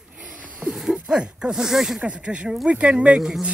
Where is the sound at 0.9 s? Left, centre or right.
Centre.